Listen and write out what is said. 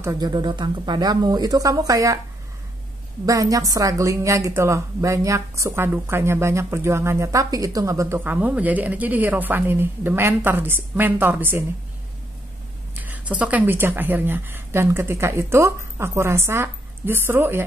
Atau jodoh datang kepadamu, itu kamu kayak banyak strugglingnya gitu loh, banyak suka dukanya, banyak perjuangannya, tapi itu ngebentuk kamu menjadi energi di Hierophant ini, the mentor di sini, sosok yang bijak akhirnya. Dan ketika itu aku rasa justru ya.